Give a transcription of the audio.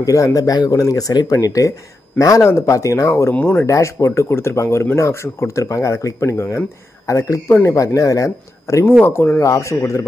அந்த பேங்க் அக்கௌண்ட்டை நீங்கள் செலக்ட் பண்ணிவிட்டு மேலே வந்து பார்த்தீங்கன்னா ஒரு 3 டேஷ் போட்டு கொடுத்துருப்பாங்க, ஒரு மெனு ஆப்ஷன் கொடுத்துருப்பாங்க. அதை கிளிக் பண்ணிக்கோங்க. அதை கிளிக் பண்ணி பார்த்தீங்கன்னா அதில் remove account option கொடுத்துருப்பாங்க.